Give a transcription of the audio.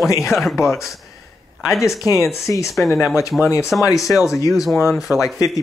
2,800 bucks. I just can't see spending that much money. If somebody sells a used one for like 50